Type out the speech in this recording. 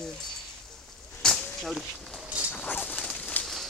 Howdy.